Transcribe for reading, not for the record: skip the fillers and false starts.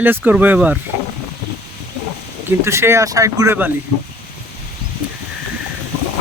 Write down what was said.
Mileage করবো এবার, কিন্তু সেই আশায় ঘুরে বালি।